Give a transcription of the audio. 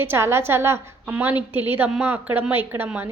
చాలా చాలా అమ్మా నీకు తెలియదమ్మా, అక్కడమ్మా ఇక్కడమ్మా అని.